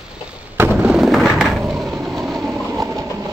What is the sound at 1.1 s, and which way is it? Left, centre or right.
Skateboard, centre.